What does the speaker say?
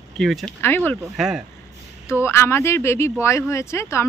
কি হয়েছে? আমি বলবো? হ্যাঁ। তো আমাদের বেবি বয় হয়েছে, তো আমরা।